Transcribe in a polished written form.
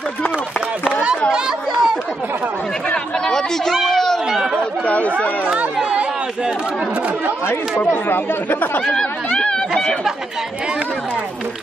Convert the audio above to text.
What did you win? 12,000. Ay, Purple Raptor.